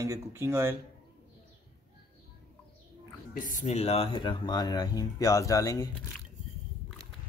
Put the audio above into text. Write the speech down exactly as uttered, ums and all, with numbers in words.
Cooking oil. बिस्मिल्लाहिर्रहमानिर्रहीम। प्याज डालेंगे।